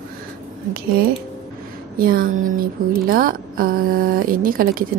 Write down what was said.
Okay. Yang ni pula, ini kalau kita